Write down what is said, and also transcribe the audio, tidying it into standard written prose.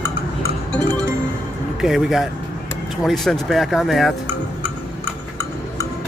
Okay, we got 20 cents back on that.